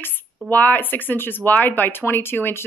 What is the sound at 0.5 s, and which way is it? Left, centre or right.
Speech, left.